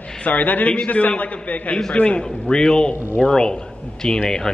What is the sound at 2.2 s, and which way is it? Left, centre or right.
A man's voice, centre.